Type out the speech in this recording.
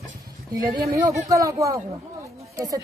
Y le dije, mijo, busca la guagua, que se